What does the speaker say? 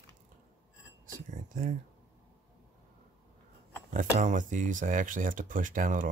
See right there. I found with these, I actually have to push down a little